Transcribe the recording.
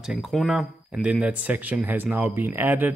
Hand corner, and then that section has now been added.